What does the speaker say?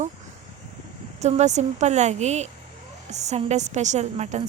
ತುಂಬ ಸಿಂಪಲ್ಲಾಗಿ Sunday special mutton.